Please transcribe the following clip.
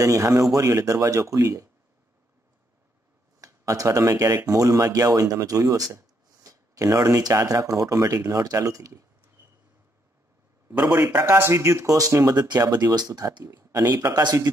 સામે ઉભો રહ્યો એટલે દરવાજો ખુલી જાય. અથવા તમે ક્યારેક મોલમાં ગયા હોય ને તમે જોયું હશે કે નળ નીચે હાથ રાખો, ઓટોમેટિક નળ ચાલુ થઈ જાય, બરોબર? એ પ્રકાશ વિદ્યુત કોષની મદદથી આ બધી વસ્તુ થતી હોય અને એ પ્રકાશ વિદ્યુત.